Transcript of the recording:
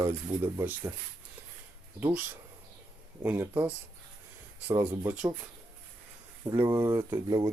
Ось буде, бачите, душ, унітаз, сразу бачок для води.